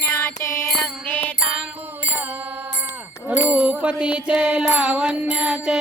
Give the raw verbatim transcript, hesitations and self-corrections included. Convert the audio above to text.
रंगे तांबूल. रूप तिचे लावण्याचे.